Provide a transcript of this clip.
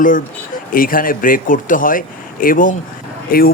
এইখানে ব্রেক করতে হয় এবং এই।